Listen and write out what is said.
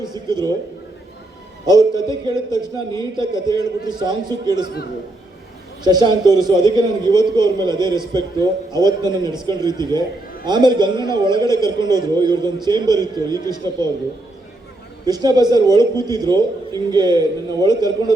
ಸಿಕ್ಕಿದ್ರು. ಅವ್ರ ಕತೆ ಕೇಳಿದ ತಕ್ಷಣ ನೀಟಾಗಿ ಕತೆ ಹೇಳ್ಬಿಟ್ರು, ಸಾಂಗ್ಸು ಕೇಳಿಸ್ಬಿಟ್ರು ಶಶಾಂಕ್ ಅವರು. ಸೊ ಅದಕ್ಕೆ ನನಗೆ ಇವತ್ತಿಗೂ ಅವ್ರ ಮೇಲೆ ಅದೇ ರೆಸ್ಪೆಕ್ಟು, ಅವತ್ತು ನನ್ನ ನಡೆಸ್ಕೊಂಡ ರೀತಿಗೆ. ಆಮೇಲೆ ಗಂಗಣ್ಣ ಒಳಗಡೆ ಕರ್ಕೊಂಡು ಹೋದ್ರು. ಇವ್ರದ್ದೊಂದು ಚೇಂಬರ್ ಇತ್ತು ಈ ಕೃಷ್ಣಪ್ಪ ಅವ್ರದ್ದು. ಕೃಷ್ಣಪ್ಪ ಸರ್ ಒಳಗೆ ಕೂತಿದ್ರು. ಹಿಂಗೆ ನನ್ನ ಒಳಗೆ ಕರ್ಕೊಂಡು.